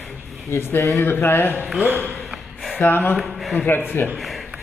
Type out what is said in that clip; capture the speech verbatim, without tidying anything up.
I stegni do kraja. Samo kontrakcija.